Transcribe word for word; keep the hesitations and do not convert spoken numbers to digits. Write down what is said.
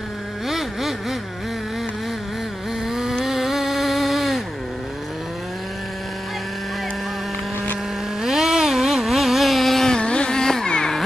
I, I, um.